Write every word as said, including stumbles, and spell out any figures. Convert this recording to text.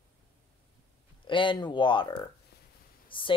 And water.